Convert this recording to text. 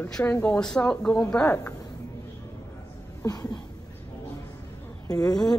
The train going south, going back. Yeah.